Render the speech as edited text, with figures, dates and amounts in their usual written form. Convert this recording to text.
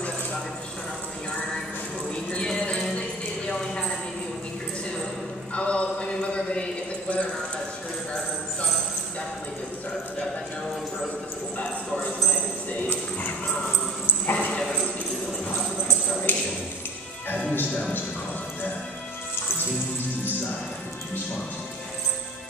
That the dog had just shown up in the yard, right, for like a week or something. Yeah, they say they only had it maybe a week or two. Well, I mean, whether or not that's true, regardless, this dog definitely did starve to death. I know there was physical fat scores that I could see, and they generally speaking only talked about starvation. Having established the cause of death, the team needs to decide who is responsible.